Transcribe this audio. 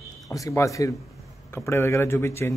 उसके बाद फिर कपड़े वगैरह जो भी चेंज।